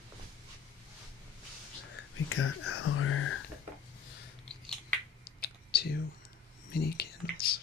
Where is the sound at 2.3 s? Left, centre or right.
Left.